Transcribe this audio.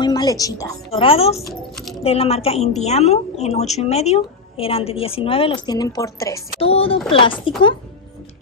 Muy mal hechitas. Dorados de la marca Indiamo en 8.5. Eran de 19, los tienen por 13. Todo plástico.